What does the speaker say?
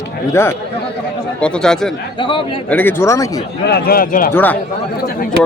দুই দাঁত। কত চাচ্ছেন? এটা কি জোড়া নাকি? জোড়া, জোড়া, জোড়া। জোড়া।